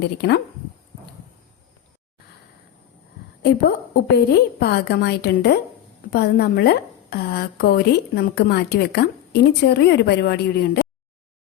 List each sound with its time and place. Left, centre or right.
0.2 s speech: left
3.9 s a woman's voice: left